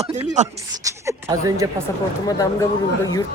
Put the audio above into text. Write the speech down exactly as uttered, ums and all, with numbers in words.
Az önce pasaportuma damga vuruldu. Yurt.